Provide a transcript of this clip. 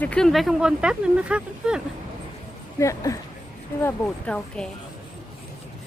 จะขึ้นไปข้างบนแป๊บนึงนะคะเพื่อนๆ เนี่ย ที่ว่าโบสถ์เก่าแก่